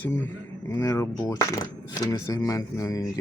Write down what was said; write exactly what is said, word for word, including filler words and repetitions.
Неробочий, семисегментний.